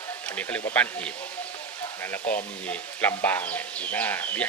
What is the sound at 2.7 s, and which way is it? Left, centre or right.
Speech, centre.